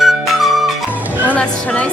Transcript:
U nas szaleństwo.